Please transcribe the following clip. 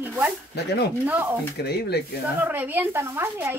Igual. ¿Verdad que no? No. Increíble que solo revienta nomás y ahí.